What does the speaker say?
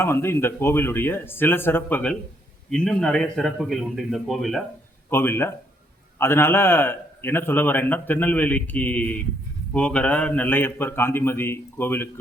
வந்து இந்த கோவிலுடைய சில சிறப்புகள். இன்னும் நிறைய சிறப்புகள் உண்டு இந்த கோவிலில். அதனால் என்ன சொல்ல வரேன்னா, திருநெல்வேலிக்கு போகிற நெல்லையப்பர் காந்திமதி கோவிலுக்கு.